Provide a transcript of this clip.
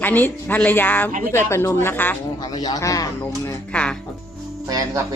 อันนี้ภรรยาผู้ช่วยประนมนะคะ โอ้ภรรยาของพนมเนี่ย ค่ะ แฟนก็